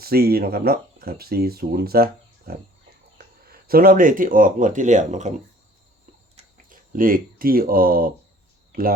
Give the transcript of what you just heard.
4 เนาะครับเนาะครับ 40 ซะครับ สำหรับเลขที่ออกงวดที่แล้วเนาะครับ เลขที่ออก